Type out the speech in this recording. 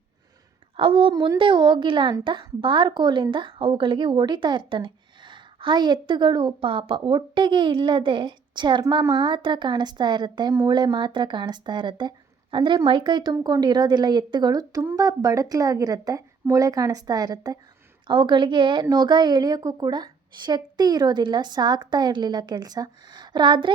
ಅವು ಮುಂದೆ ಹೋಗಿಲ್ಲ ಅಂತ ಬಾರ್ಕೋಲಿಂದ ಅವುಗಳಿಗೆ ಹೊಡಿತಾ ಇರ್ತಾನೆ. ಆ ಎತ್ತುಗಳು ಪಾಪ ಹೊಟ್ಟೆಗೆ ಇಲ್ಲದೆ ಚರ್ಮ ಮಾತ್ರ ಕಾಣಿಸ್ತಾ ಇರುತ್ತೆ, ಮೂಳೆ ಮಾತ್ರ ಕಾಣಿಸ್ತಾ ಇರುತ್ತೆ. ಅಂದರೆ ಮೈಕೈ ತುಂಬ್ಕೊಂಡು ಇರೋದಿಲ್ಲ ಎತ್ತುಗಳು, ತುಂಬ ಬಡಕಲಾಗಿರುತ್ತೆ, ಮೂಳೆ ಕಾಣಿಸ್ತಾ ಇರುತ್ತೆ. ಅವುಗಳಿಗೆ ನೊಗ ಎಳೆಯೋಕ್ಕೂ ಕೂಡ ಶಕ್ತಿ ಇರೋದಿಲ್ಲ, ಸಾಗ್ತಾ ಇರಲಿಲ್ಲ ಕೆಲಸ. ಆದರೆ.